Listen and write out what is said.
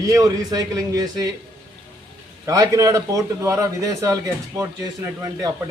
బియ్యం రీసైక్లింగ్ చేసి కాకినాడ పోర్టు ద్వారా విదేశాలకు ఎక్స్పోర్ట్ చేసినటువంటి అప్పటి.